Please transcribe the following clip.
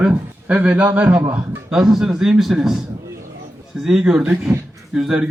Evvela merhaba. Nasılsınız, iyi misiniz? Sizi iyi gördük. Yüzler.